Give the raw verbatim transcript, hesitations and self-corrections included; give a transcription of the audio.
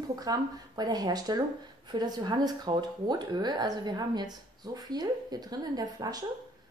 Programm bei der Herstellung für das Johanniskraut Rotöl. Also wir haben jetzt so viel hier drin in der Flasche.